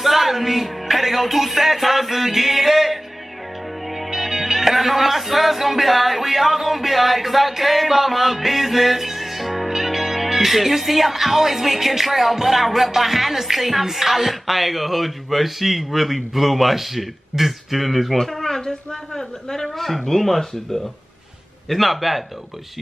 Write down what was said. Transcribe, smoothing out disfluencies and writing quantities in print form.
Side of me, had to go two sad times to get it. And I know my son's gonna be alright, we all gonna be alright, cause I came about my business. You see, I'm always with Kentrell, but I rep behind the scenes. I ain't gonna hold you, bro. She really blew my shit. Just doing this one. Come on, just let it rock. She blew my shit though. It's not bad though, but she.